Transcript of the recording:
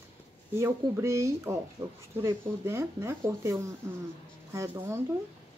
E eu cobri, ó, eu costurei por dentro, né? Cortei um redondo.